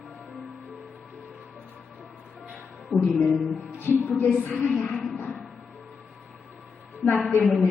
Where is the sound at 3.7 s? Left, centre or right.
Left.